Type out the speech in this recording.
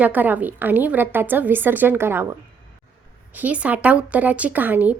करावी आणि व्रताचं विसर्जन करावं. ही साठा उत्तराची कहाणी.